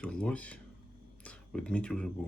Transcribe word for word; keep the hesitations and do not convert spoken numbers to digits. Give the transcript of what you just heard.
Лось. Ведмідь уже був.